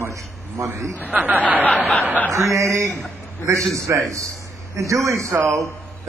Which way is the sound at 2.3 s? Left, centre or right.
Right.